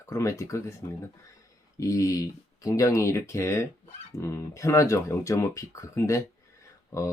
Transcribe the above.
Chromatic 끄겠습니다. 이 굉장히 이렇게 편하죠. 0.5 피크. 근데